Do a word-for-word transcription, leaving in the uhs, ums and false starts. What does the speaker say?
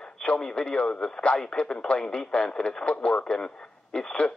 show me videos of Scottie Pippen playing defense and his footwork, and it's just.